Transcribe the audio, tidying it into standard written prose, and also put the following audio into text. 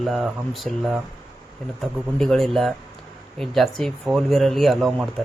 Humps ಇಲ್ಲ, ಏನು ತಗ್ಗು ಗುಂಡಿಗಳಿಲ್ಲ. ಇಲ್ಲಿ ಜಾಸ್ತಿ ಫೋರ್ ವೀಲರ್ಗೆ ಅಲೋ ಮಾಡ್ತಾರೆ.